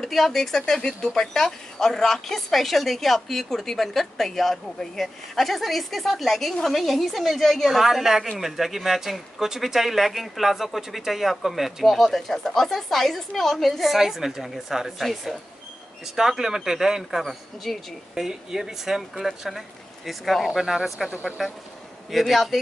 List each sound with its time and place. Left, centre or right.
0.0 s speech: centre
17.2 s speech: centre
18.1 s speech: centre
21.1 s speech: right
22.1 s speech: centre